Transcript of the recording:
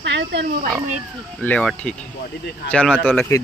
तोर मोबाइल में एक। लेवा, ठीक है। चल, मैं तोला खींच।